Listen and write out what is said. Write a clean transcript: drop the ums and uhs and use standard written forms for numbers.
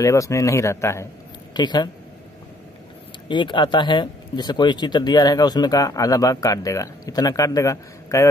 Syllabus में नहीं रहता है, ठीक है। एक आता है जैसे कोई चित्र दिया रहेगा उसमें का आधा भाग काट देगा, इतना काट देगा, कहेगा।